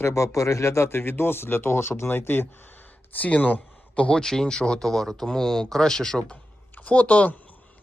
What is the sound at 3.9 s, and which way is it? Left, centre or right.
Speech, left.